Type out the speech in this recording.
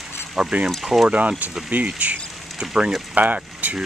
are being poured onto the beach to bring it back to